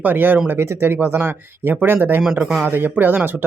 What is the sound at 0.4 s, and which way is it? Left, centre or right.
Speech, right.